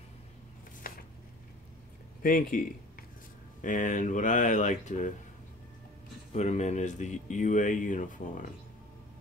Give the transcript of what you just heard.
Pinky. And what I like to put him in is the UA uniform.